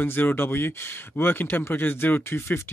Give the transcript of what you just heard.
0W. Working temperature is 0 to 50.